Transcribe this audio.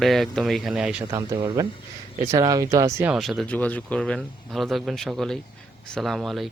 একদম এইখানে আইসা থামতে পারবেন। এছাড়া আমি তো আছি, আমার সাথে যোগাযোগ করবেন। ভালো থাকবেন সকলেই। আসসালামু আলাইকুম।